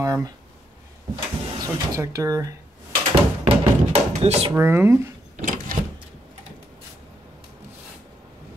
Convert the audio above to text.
Arm, smoke detector. This room.